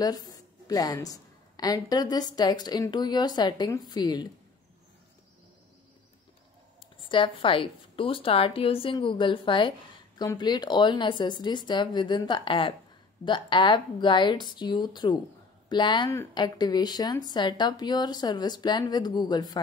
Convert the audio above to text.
Plans. Enter this text into your setting field. Step 5. To start using Google Fi, complete all necessary steps within the app. The app guides you through plan activation. Set up your service plan with Google Fi.